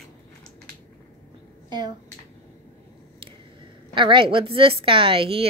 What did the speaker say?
Ew. All right, what's this guy? He